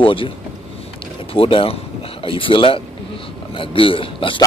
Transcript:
Towards you. And pull down. You feel that? Mm-hmm. Not good. Now stop.